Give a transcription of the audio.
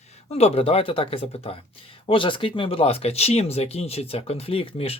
Ну добре, давайте так і запитаємо. Отже, скажіть мені, будь ласка, чим закінчиться конфлікт між